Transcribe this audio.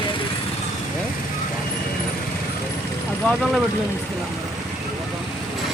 ఆ గోతంలో పెట్టుకొని తీసుకెళ్ళాం.